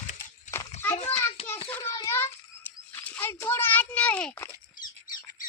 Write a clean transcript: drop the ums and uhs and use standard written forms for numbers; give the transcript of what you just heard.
આ જો આ કેસુડો રહ્યો અને થોડો આટ ન હે.